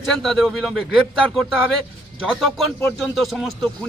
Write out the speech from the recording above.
তাদের অবিলম্বে গ্রেপ্তার করতে হবে। যতক্ষণ পর্যন্ত সমস্ত খুনি।